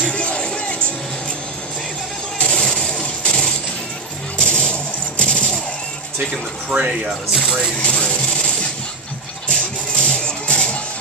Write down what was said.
Taking the prey out of Spray and Pray.